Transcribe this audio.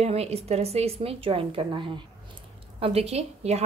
हमें इस तरह से इसमें ज्वाइन करना है। अब देखिए यहाँ।